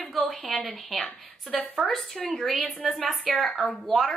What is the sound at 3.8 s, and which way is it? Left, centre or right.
Speech, centre.